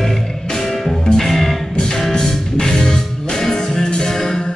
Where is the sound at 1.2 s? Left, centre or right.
Centre.